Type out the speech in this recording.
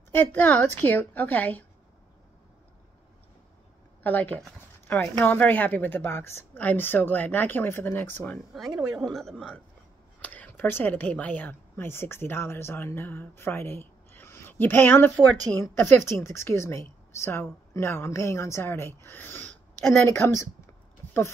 No, it's cute. Okay. I like it. All right. No, I'm very happy with the box. I'm so glad. Now I can't wait for the next one. I'm going to wait a whole nother month. First, I got to pay my $60 on Friday. You pay on the 14th, the 15th, excuse me. So, no, I'm paying on Saturday. And then it comes before.